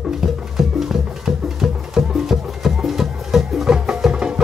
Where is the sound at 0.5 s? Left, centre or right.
Centre.